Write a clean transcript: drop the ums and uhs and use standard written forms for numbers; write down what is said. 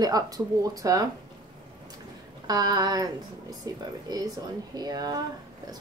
It up to water, and let me see where it is on here. That's